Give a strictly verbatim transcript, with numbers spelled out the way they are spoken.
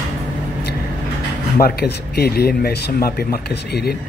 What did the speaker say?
مركز إيلين، ما يسمى بمركز إيلين.